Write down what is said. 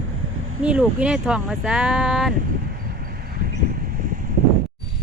มีลูกอยู่ในท้องว่าซั่น